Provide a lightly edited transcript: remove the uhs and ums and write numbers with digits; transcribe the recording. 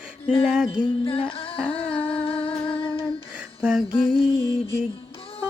Laging laan pag-ibig.